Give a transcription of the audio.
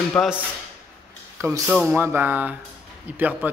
Passe. Comme ça, au moins, ben, il perd pas.